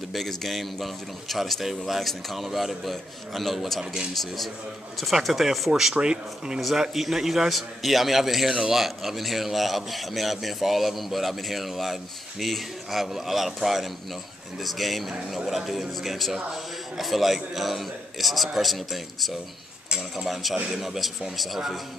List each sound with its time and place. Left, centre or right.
0.1 s a man's voice: centre
5.9 s speech: centre
6.6 s a man's voice: centre